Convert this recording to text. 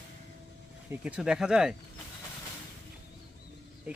কি কিছু দেখা যায়?